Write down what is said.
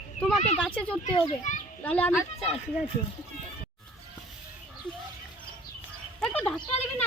তোমাকে গাছে চড়তে হবে, তাহলে আমি। আচ্ছা, ঠিক আছে। একটু ধাক্কা দিবি না।